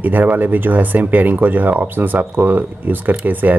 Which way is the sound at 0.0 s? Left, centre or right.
Right.